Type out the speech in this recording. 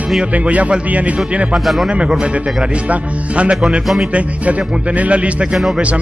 Ni yo tengo ya faldilla, ni tú tienes pantalones, mejor métete agrarista. Anda con el comité, que te apunten en la lista, que no ves a